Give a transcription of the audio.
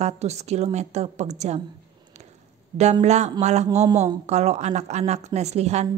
100 km per jam. Damla malah ngomong kalau anak-anak Neslihan